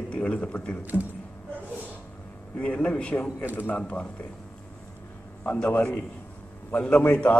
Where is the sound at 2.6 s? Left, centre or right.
Centre.